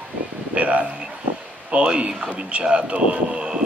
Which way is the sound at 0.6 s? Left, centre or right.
Right.